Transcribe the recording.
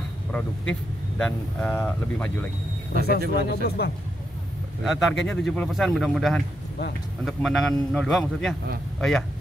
Produktif dan lebih maju lagi. Targetnya berapa persen, Bang? Targetnya 70% mudah-mudahan. Bang. Untuk kemenangan 02 maksudnya. Oh iya.